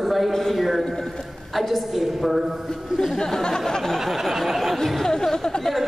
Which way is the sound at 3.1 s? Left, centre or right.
Left.